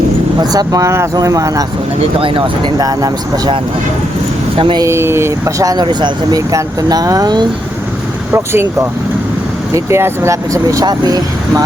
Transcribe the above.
What's up mga naso ngayon mga naso? Nandito ngayon ako sa tindahan namin sa Paciano. Sa may Paciano Rizal, sa may kanto ng Proc 5. Dito yan, sa malapit sa may Shopee. Mga